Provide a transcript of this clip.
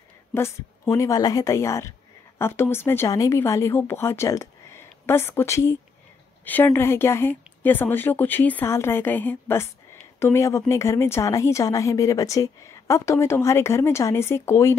बस होने वाला है तैयार। अब तुम उसमें जाने भी वाले हो बहुत जल्द। बस कुछ ही क्षण रह गया है, या समझ लो कुछ ही साल रह गए हैं। बस तुम्हें अब अपने घर में जाना ही जाना है मेरे बच्चे। अब तुम्हें तुम्हारे घर में जाने से कोई